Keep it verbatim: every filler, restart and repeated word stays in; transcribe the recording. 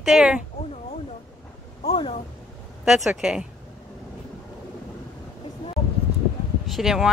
There. Oh no, oh no, oh no. That's okay. It's not. She didn't want.